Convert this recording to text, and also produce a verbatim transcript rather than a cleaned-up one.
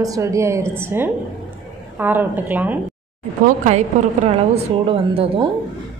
Ready ஆயிடுச்சு. ஆற விட்டுக்கலாம். இப்போது கை பொறுக்கிற அளவு சூடு வந்ததும்.